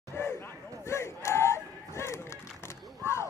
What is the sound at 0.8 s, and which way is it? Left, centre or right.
Battle cry, left.